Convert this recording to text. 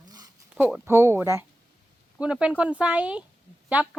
โพดโพได้ กูน่ะเป็นคนใส จับ